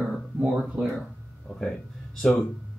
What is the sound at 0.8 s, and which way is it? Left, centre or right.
Speech, right.